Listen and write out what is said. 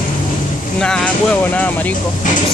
Nada, huevo, nada, marico.